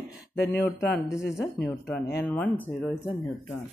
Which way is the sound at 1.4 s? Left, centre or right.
Centre.